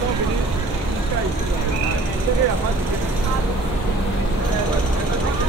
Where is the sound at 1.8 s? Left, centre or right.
Right.